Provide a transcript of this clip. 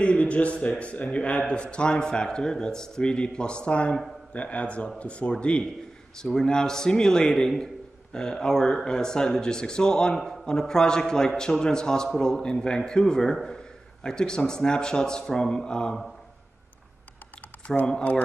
Logistics and you add the time factor, that's 3D plus time, that adds up to 4D. So we're now simulating our site logistics. So on a project like Children's Hospital in Vancouver, I took some snapshots from our